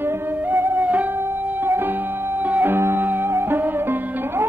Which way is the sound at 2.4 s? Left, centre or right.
Right.